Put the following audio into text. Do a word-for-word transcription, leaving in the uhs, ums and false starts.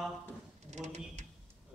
Původní.